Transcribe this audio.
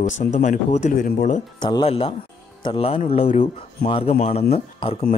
സ്വന്തം അനുഭവത്തിൽ വരുമ്പോൾ തള്ളല്ല, തള്ളാനുള്ള ഒരു മാർഗമാണെന്ന് ആർക്കും.